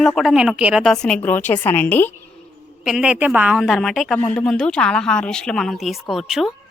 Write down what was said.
కూడా నేను కీరదోసని గ్రో చేశానండి. పిందె అయితే బాగుందనమాట. ఇక ముందు ముందు చాలా హార్వెస్ట్లు మనం తీసుకోవచ్చు.